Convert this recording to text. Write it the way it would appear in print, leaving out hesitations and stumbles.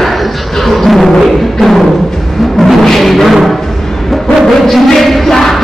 Go.